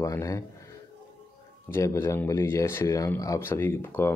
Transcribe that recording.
भगवान है। जय बजरंगबली, जय श्री राम। आप सभी का।